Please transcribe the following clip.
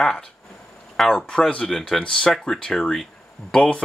Our president and secretary both.